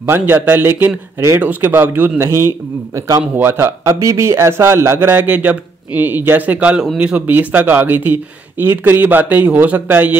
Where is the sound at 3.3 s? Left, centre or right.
Right.